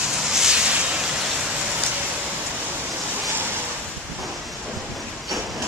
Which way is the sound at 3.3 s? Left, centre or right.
Right.